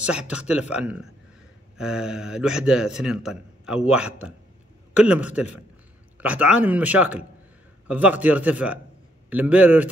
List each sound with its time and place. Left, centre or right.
0.0 s a man's voice: centre
5.0 s a man's voice: centre